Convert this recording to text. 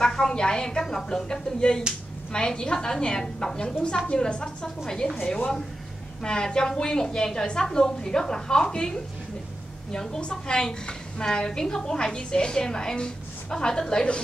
Ta không dạy em cách lập luận, cách tư duy, mà em chỉ thích ở nhà đọc những cuốn sách như là sách sách của thầy giới thiệu á. Mà trong nguyên một dàn trời sách luôn thì rất là khó kiếm những cuốn sách hay. Mà kiến thức của thầy chia sẻ cho em là em có thể tích lũy được.